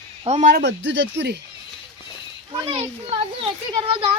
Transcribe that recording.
હવે મારે બધું જતું રે. મને એક લાગે એકી કરવા.